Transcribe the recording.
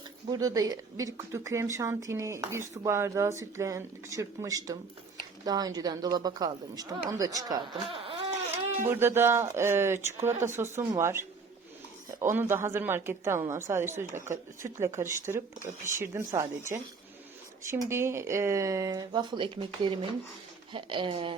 Burada da bir kutu krem şantini bir su bardağı sütle çırpmıştım. Daha önceden dolaba kaldırmıştım. Onu da çıkardım. Burada da çikolata sosum var. Onu da hazır marketten alınan, sadece sütle karıştırıp pişirdim sadece. Şimdi waffle ekmeklerimin